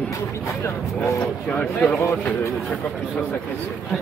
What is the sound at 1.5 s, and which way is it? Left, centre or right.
Speech, left.